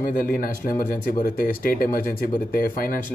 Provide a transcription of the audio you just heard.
ಸಮಯದಲ್ಲಿ national emergency ಬರುತ್ತೆ, state emergency ಬರುತ್ತೆ, ಫೈನಾನ್ಷಿಯಲ್.